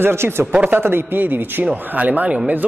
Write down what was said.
Esercizio portata dei piedi vicino alle mani o mezzo.